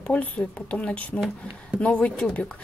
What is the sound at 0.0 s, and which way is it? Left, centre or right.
Speech, centre.